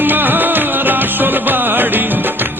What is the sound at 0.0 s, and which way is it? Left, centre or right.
Music, right.